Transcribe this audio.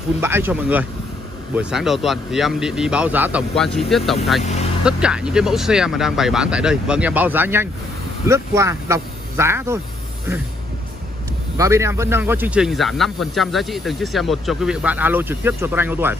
Phun bãi cho mọi người. Buổi sáng đầu tuần thì em đi báo giá tổng quan chi tiết tổng thành tất cả những cái mẫu xe mà đang bày bán tại đây. Vâng, em báo giá nhanh, lướt qua đọc giá thôi. Và bên em vẫn đang có chương trình giảm 5% giá trị từng chiếc xe một cho quý vị bạn. Alo trực tiếp cho Tuấn Anh ô tô Hải.